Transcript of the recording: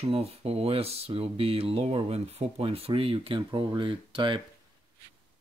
Of OS will be lower than 4.3. You can probably type.